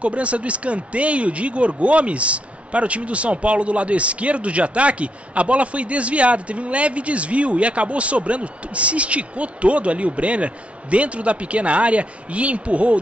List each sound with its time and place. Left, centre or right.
0.0 s speech: right